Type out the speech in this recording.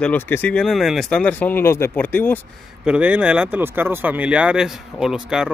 De los que sí vienen en estándar son los deportivos, pero de ahí en adelante los carros familiares o los carros.